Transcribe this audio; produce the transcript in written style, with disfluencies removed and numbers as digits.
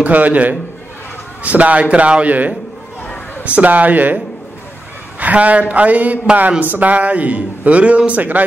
ឃើញទេស្ដាយក្រោយទេស្ដាយទេហេតុអីបានស្ដាយរឿងសេចក្តី?